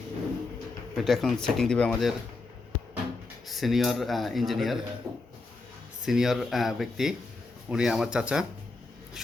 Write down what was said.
এটা এখন সেটিং দিবে আমাদের senior engineer, senior ব্যক্তি, উনি আমার চাচা।